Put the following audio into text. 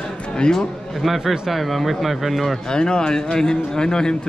Are you? It's my first time. I'm with my friend Noor. I know. I know him too.